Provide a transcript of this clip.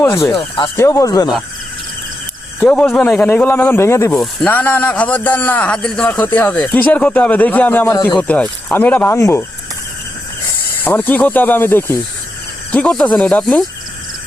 বসবে? কেউ বসবে না, কেউ বসবে না এখানে। এগুলো আমি এখন ভেঙে দিব। না না না, খবরদার না, হাত দিলে তোমার ক্ষতি হবে। কিসের ক্ষতি হবে দেখি আমি, আমার কি ক্ষতি হয়। আমি এটা ভাঙবো, আমার কি করতে হবে আমি দেখি। কি করতেছেন এটা আপনি?